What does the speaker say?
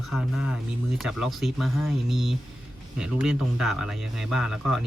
ข้างๆได้ มีมือจับล็อกซีทมาให้ มี เนี่ยลูกเล่นตรงดาบอะไรยังไงบ้าง แล้วก็